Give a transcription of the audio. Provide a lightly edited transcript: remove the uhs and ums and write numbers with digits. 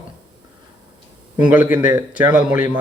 உங்களுக்கு இந்த சேனல் மூலியமாக.